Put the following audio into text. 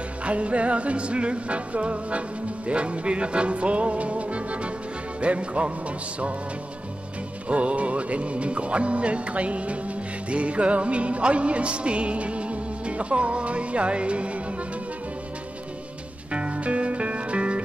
Alverdens lykker, dem vil du få. Hvem kommer så på den grønne gren? Det gør min øjesten og jeg.